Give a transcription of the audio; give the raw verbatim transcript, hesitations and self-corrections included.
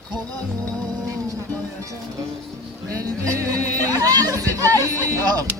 Kolay olmayacak. Tamam.